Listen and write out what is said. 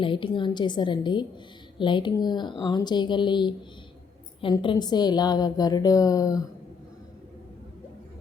Lighting on చేశారండి. Lighting on చేయగలి entrance ఇలాగ గరుడ.